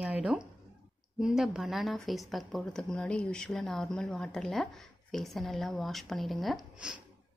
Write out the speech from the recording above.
ஆகிடும். இந்த banana face pack போடுறதுக்கு முன்னாடி யூஸ்வலாக நார்மல் வாட்டரில் ஃபேஸை நல்லா வாஷ் பண்ணிவிடுங்க.